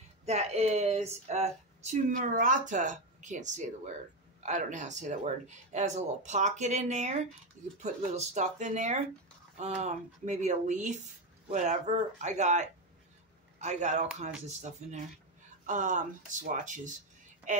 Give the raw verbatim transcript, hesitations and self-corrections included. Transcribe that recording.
That is a Tumurata. I can't say the word. I don't know how to say that word. It has a little pocket in there. You can put little stuff in there. Um, maybe a leaf, whatever. I got, I got all kinds of stuff in there. Um, swatches.